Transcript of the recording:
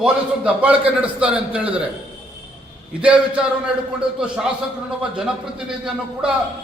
ಪೊಲೀಸರು ದಬ್ಬಾಳಿಕೆ ನಡೆಸ್ತಾರೆ ಅಂತ ಹೇಳಿದ್ರೆ, ಇದೇ ವಿಚಾರವನ್ನು ಹಿಡ್ಕೊಂಡು ಇವತ್ತು ಶಾಸಕರನ್ನೊಬ್ಬ ಜನಪ್ರತಿನಿಧಿಯನ್ನು ಕೂಡ.